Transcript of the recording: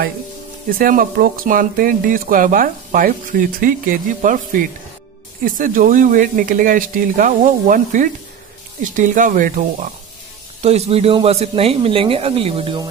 इसे हम अप्रोक्स मानते हैं d square by 533 kg पर फीट। इससे जो भी वेट निकलेगा स्टील का वो 1 फीट स्टील का वेट होगा। तो इस वीडियो में बस इतना ही, मिलेंगे अगली वीडियो में।